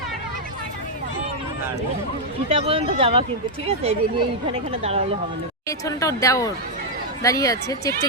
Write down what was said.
ফিতা পর্যন্ত যাবা কিন্তু, ঠিক আছে? এইখানে এখানে দাঁড়ালে হবে না। পেছনটা ওর দেওর দাঁড়িয়ে আছে, চেক চেক।